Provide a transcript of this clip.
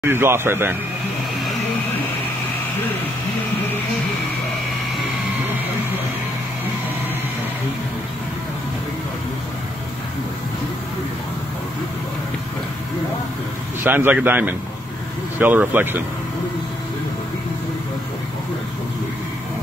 Gloss right there. Shines like a diamond. See all the reflection.